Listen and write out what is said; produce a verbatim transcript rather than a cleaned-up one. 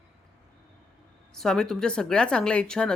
स्वामी तुमच्या सगळ्या चांगल्या इच्छा.